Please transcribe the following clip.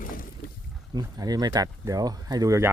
อันนี้ไม่ตัดเดี๋ยวให้ดูยาวๆ